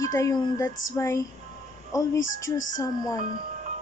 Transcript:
Kita yung that's why always choose someone.